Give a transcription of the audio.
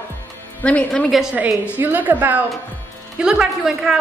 Let me guess your age. You look like you in college.